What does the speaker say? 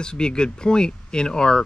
This would be a good point in our